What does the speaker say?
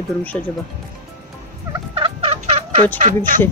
Durmuş acaba? Koç gibi bir şey.